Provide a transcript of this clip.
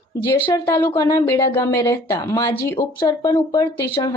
જેસર તાલુકાના બેડા ગામે રહેતા માજી ઉપસરપંચ ઉપર તીક્ષ્ણ.